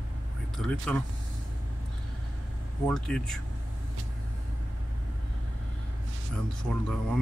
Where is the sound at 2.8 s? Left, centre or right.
Centre.